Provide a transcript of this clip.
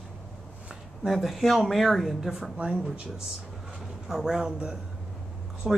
And they have the Hail Mary in different languages around the.